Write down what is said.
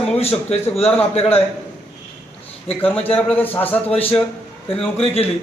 मिळू शकतो. याचं उदाहरण आपल्याकडे आहे. एक कर्मचारी आपल्याकडे 6-7 वर्ष त्यांनी नोकरी केली.